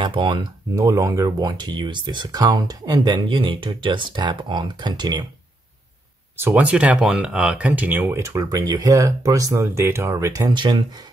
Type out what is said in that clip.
Tap on no longer want to use this account, and then you need to just tap on continue. So once you tap on continue, it will bring you here, personal data retention.